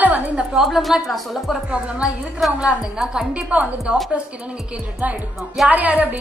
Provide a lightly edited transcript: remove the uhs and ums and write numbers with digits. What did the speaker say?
வந்து இந்த ப்ராப்ளம்லாம் இப்ப நான் சொல்ல போற ப்ராப்ளம்லாம் இருக்கிறவங்களா இருந்தீங்கன்னா கண்டிப்பா வந்து டாக்டர்ஸ் கிட்ட நீங்க கேட்டுட்டு தான் எடுக்கணும். யார் யார் அப்படின்னு.